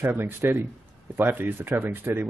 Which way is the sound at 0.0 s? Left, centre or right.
Right.